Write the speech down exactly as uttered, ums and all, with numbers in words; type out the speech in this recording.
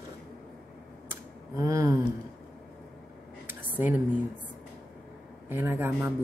Mmm. Cinnamons. And I got my